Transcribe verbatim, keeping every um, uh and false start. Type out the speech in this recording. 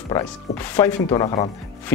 Prys op vyf-en-twintig rand.